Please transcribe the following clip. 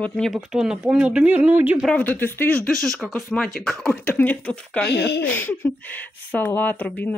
Вот мне бы кто напомнил. Дамир, ну иди, правда, ты стоишь, дышишь, как астматик какой-то мне тут в камеру. Салат, рубина.